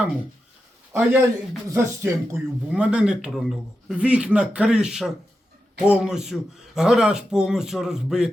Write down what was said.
Яму. А я за стінкою був, мене не тронуло. Вікна, криша повністю, гараж повністю розбитий.